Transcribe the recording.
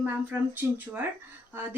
I'm from Chinchwad.